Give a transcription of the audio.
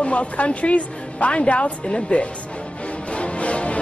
Commonwealth countries? Find out in a bit.